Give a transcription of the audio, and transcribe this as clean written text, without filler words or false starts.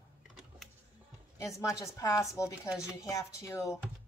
as much as possible because you have to